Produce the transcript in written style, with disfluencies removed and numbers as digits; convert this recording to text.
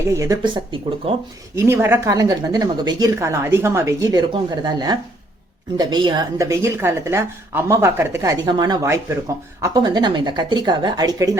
எதிர்ப்பு சக்தி கொடுக்கும். இனி வர காலங்கள் வந்து நமக்கு வெயில் காலம் அதிகமா வெயில் இருக்குங்கிறதால இந்த வெயில் காலத்துல அம்மா வாக்குறதுக்கு அதிகமான வாய்ப்பு இருக்கும். அப்ப வந்து நம்ம இந்த கத்திரிக்காவை அடிக்கடி